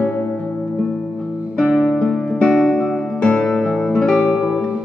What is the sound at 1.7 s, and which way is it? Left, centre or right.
Music, centre.